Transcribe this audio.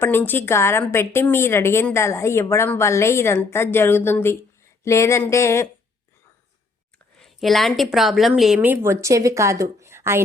నుంచి గారం పెట్టి మీరు అడిగిందలా ఇవ్వడం వల్లే ఇదంతా జరుగుతుంది. లేదంటే ఎలాంటి ప్రాబ్లంలు ఏమీ వచ్చేవి కాదు.